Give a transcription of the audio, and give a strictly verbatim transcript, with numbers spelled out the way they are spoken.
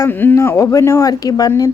ওভেনেও আর কি বানিয়ে।